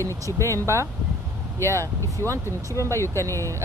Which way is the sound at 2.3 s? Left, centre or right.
Right.